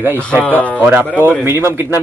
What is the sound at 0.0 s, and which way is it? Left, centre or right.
Speech, right.